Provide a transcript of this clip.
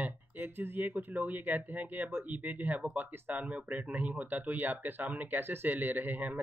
एक चीज़ ये, कुछ लोग ये कहते हैं कि अब ईबे जो है वो पाकिस्तान में ऑपरेट नहीं होता, तो ये आपके सामने कैसे सेल ले रहे हैं। मैं